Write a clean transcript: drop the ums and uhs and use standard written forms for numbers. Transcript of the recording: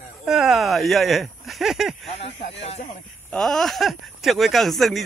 啊，伊啊，啊，这话讲算你。